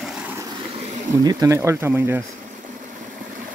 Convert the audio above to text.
Bonita, né? Olha o tamanho dessa.